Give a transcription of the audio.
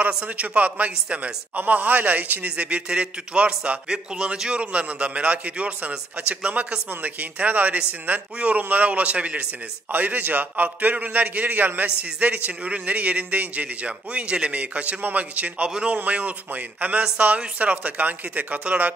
Parasını çöpe atmak istemez. Ama hala içinizde bir tereddüt varsa ve kullanıcı yorumlarını da merak ediyorsanız açıklama kısmındaki internet adresinden bu yorumlara ulaşabilirsiniz. Ayrıca aktüel ürünler gelir gelmez sizler için ürünleri yerinde inceleyeceğim. Bu incelemeyi kaçırmamak için abone olmayı unutmayın. Hemen sağ üst taraftaki ankete katılarak